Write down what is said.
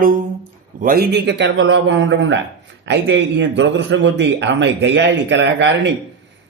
వైదిక కర్మలోపం ఉండకుండా. అయితే ఈయన దురదృష్టం కొద్దీ ఆ అమ్మాయి గయ్యాళి కళాకారిణి.